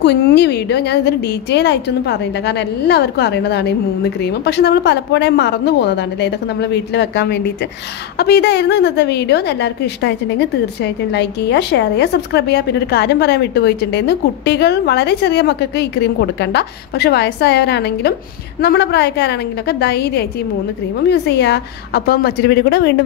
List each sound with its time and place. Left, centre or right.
0.0 s a woman's voice: left